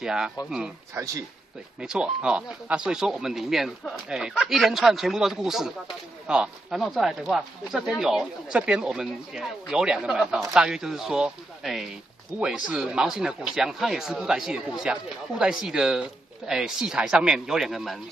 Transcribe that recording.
家，黄金财气。对，没错，哦啊，所以说我们里面，一连串全部都是故事，哦，然后再来的话，这边我们也有两个门哈，大约就是说，虎尾是毛线的故乡，它也是布袋戏的故乡，布袋戏的戏台上面有两个门。